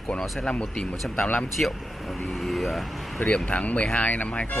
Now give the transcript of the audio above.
Của nó sẽ là 1 tỷ 185 triệu. Thì thời điểm tháng 12 năm 20.